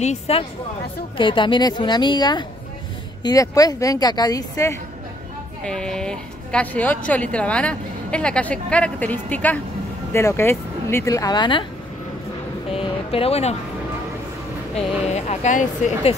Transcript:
Lisa, que también es una amiga. Y después ven que acá dice calle 8, Little Havana. Es la calle característica de lo que es Little Havana. Pero bueno, acá este es